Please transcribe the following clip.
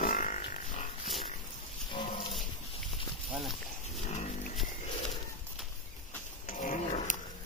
ولد.